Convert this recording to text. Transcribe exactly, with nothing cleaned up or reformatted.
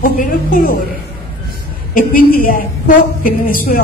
ovvero il colore. E quindi ecco che nelle sue